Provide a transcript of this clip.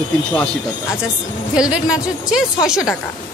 380 টাকা। আচ্ছা, velvet match হচ্ছে 600 টাকা।